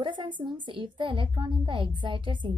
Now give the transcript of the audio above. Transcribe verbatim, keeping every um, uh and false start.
Fluorescence means if the electron in the excited.